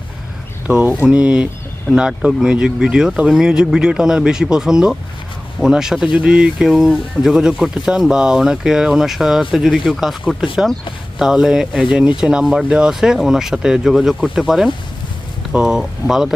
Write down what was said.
তো উনি নাটক, মিউজিক ভিডিও, তবে মিউজিক ভিডিওটা ওনার বেশি পছন্দ। ওনার সাথে যদি কেউ যোগাযোগ করতে চান বা ওনার সাথে যদি কেউ কাজ করতে চান, তাহলে এই যে নিচে নাম্বার দেওয়া আছে, ওনার সাথে যোগাযোগ করতে পারেন। তো ভালো।